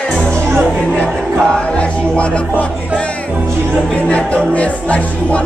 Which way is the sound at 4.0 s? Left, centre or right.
Left.